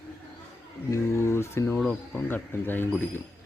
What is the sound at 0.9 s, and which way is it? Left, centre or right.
Speech, left.